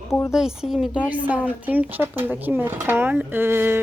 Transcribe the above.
Burada ise 24 santim çapındaki metal.